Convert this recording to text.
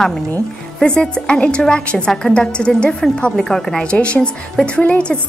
Harmony, visits and interactions are conducted in different public organizations with related.